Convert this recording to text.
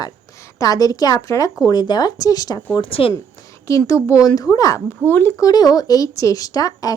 তাদেরকে আপনারা করে দেওয়ার চেষ্টা করছেন। কিন্তু বন্ধুরা, ভুল করেও এই চেষ্টা।